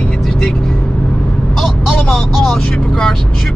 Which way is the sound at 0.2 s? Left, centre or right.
Centre.